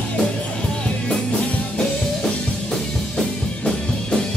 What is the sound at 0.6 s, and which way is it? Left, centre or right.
Music, left.